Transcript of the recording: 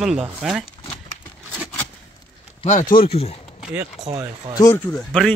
Bismillah. Qani? Mana to'rt kura. Qo'y, qo'y. To'rt kura.